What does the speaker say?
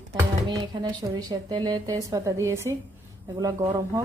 তাই আমি এখানে সরিষার তেলে তেজপাতা দিয়েছি, এগুলো গরম হোক।